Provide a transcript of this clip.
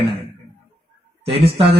സൈനുസ്താദ്.